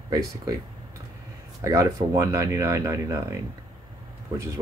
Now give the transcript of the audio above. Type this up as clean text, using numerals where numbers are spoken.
Basically. I got it for $199.99, which is